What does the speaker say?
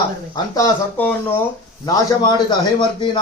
ಅಂತಹ ಸರ್ಪವನ್ನು ನಾಶ ಮಾಡಿದ ಹೈಮರ್ದಿ.